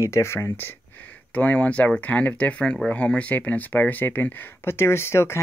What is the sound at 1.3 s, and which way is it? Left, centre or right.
Speech, centre.